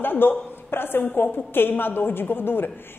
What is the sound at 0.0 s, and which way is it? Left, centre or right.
A woman's voice, left.